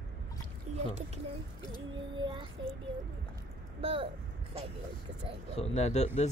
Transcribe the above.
خب. نه، ده.